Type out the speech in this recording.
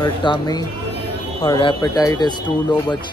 Her tummy, her appetite is too low, but